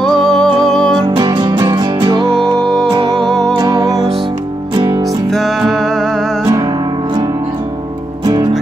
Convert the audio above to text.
Dios está.